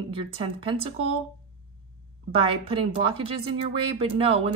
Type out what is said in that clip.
Your 10th pentacle by putting blockages in your way. But no, when